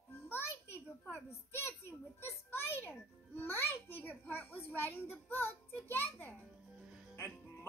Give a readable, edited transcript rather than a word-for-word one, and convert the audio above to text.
My favorite part was dancing with the spider. My favorite part was writing the book together. And